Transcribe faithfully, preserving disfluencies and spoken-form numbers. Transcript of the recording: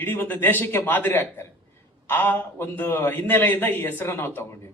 ಇಡೀ ಒಂದು ದೇಶಕ್ಕೆ ಮಾದರಿ ಆಗ್ತಾರೆ. ಆ ಒಂದು ಹಿನ್ನೆಲೆಯಿಂದ ಈ ಹೆಸರನ್ನು ನಾವು ತಗೊಂಡಿವಿ.